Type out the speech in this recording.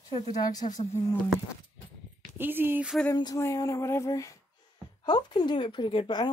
So that the dogs have something more easy for them to lay on or whatever. Hope can do it pretty good, but I don't.